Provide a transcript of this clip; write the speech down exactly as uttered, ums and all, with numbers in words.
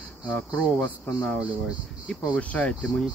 кровь восстанавливает и повышает иммунитет.